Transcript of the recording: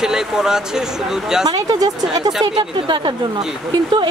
সেলাই করা আছে, শুধু জাস্ট মানে এটা জাস্ট একটা সেটআপ দেখার জন্য, কিন্তু।